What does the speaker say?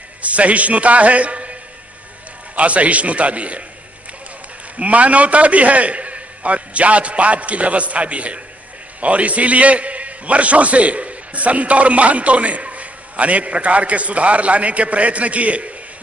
सहिष्णुता है, असहिष्णुता भी है, मानवता भी है और जात पात की व्यवस्था भी है। और इसीलिए वर्षों से संत और महंतों ने अनेक प्रकार के सुधार लाने के प्रयत्न किए।